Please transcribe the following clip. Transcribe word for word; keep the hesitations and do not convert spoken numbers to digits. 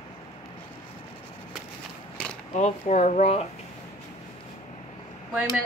All for a rock. Wait a minute.